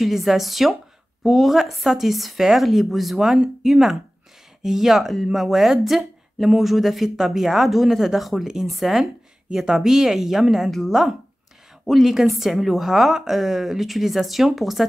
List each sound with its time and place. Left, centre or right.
0.0 s speech: centre